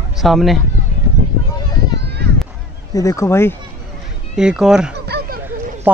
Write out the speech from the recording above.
सामने। ये देखो भाई एक और।